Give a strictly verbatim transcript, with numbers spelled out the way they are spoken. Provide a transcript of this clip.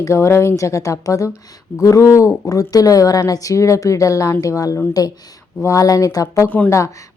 గౌరవించక తప్పదు. గురువు వృత్తిలో ఎవరైనా చీడపీడలు లాంటి వాళ్ళు ఉంటే వాళ్ళని తప్పకుండా.